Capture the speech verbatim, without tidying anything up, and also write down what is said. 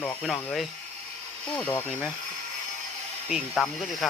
ดอกพี่น้องเอ้ย โอ้ดอกนี่ไหม ปิ้งตำก็สิครับ